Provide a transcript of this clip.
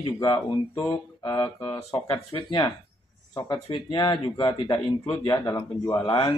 Juga untuk ke soket switchnya. Soket switchnya juga tidak include ya dalam penjualan.